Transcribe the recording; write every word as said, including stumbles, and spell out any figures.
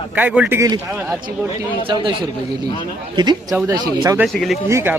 काय गोल्टी गेली? आजची गोल्टी चौदाशे रुपये गेली. किती? चौदाशे गेली. चौदाशे गेली. ही का?